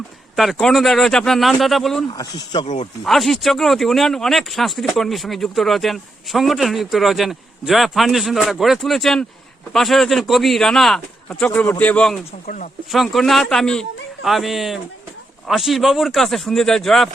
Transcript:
তার কর্ণধার রয়েছে। আপনার নাম দাদা বলুন? আশিস চক্রবর্তী। আশিস চক্রবর্তী, উনি অনেক সাংস্কৃতিক কর্মীর সঙ্গে যুক্ত রয়েছেন, সংগঠনের সঙ্গে যুক্ত রয়েছেন, জয়া ফাউন্ডেশন দ্বারা গড়ে তুলেছেন। পাশে রয়েছেন কবি রানা চক্রবর্তী এবং শঙ্করনাথ। আমি আশিস বাবুর কাছে শুনতে চাই জয়া।